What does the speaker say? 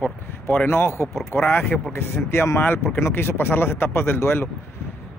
Por enojo, por coraje, porque se sentía mal, porque no quiso pasar las etapas del duelo.